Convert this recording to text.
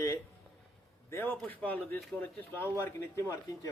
దేవపుష్పాలను తీసుకొని వచ్చి స్వామివారికి నిత్యం అర్చించే.